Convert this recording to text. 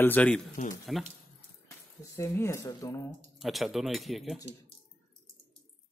अल Jarir है ना? Same ही है सर दोनों। अच्छा, दोनों एक ही है क्या? जी।